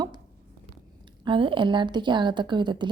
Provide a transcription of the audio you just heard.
അത് എല്ലായിടത്തേക്കും ആകത്തക്ക വിധത്തിൽ.